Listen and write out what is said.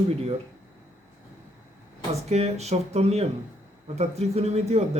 ভিডিওর আজকে সপ্তম নিয়ম অর্থাৎ ত্রিকোণমিতি অধ্যায়।